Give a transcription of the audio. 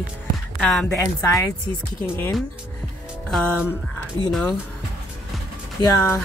The anxiety is kicking in. You know, yeah.